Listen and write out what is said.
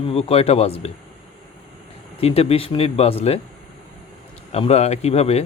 কয়টা বাজবে? 3টা 20 মিনিট বাজলে আমরা একইভাবে।